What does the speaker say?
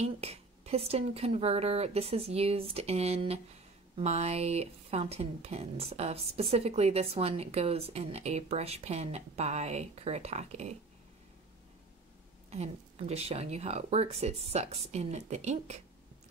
Ink piston converter. This is used in my fountain pens. Specifically, this one goes in a brush pen by Kuretake. And I'm just showing you how it works. It sucks in the ink.